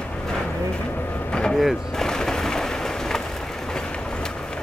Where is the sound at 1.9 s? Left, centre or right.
Centre.